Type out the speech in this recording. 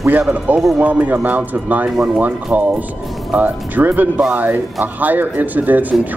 We have an overwhelming amount of 911 calls driven by a higher incidence in